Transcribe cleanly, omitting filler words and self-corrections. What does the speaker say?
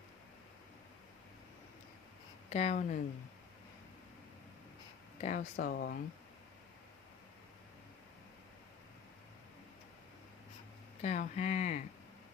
91 92 95